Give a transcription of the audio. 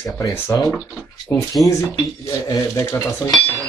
Apreensão, com 15 decretação de prisão.